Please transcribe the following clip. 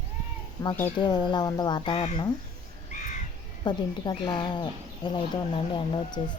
మాకైతే ఇలా ఉంది వాతావరణం. 10ంటికి అట్లా ఇలా అయితే ఉందండి ఎండ వచ్చేసి.